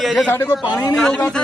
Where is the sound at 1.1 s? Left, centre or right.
Centre.